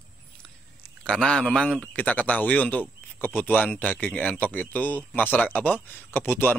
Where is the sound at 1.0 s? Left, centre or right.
Centre.